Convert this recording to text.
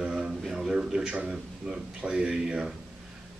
You know, they're trying to play a